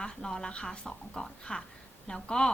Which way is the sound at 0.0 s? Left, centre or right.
Centre.